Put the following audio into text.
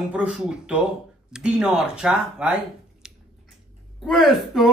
Un prosciutto di Norcia, vai. Questo